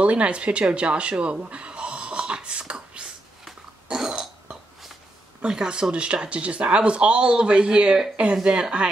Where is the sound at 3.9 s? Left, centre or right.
Centre.